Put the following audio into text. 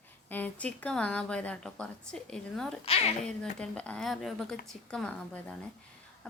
Chicken വാങ്ങാൻ പോയതാട്ടോ. കുറച്ച് 200 അല്ലെങ്കിൽ 250 ആ രൂപക്ക് ചിക്കൻ വാങ്ങാൻ പോയതാണ്.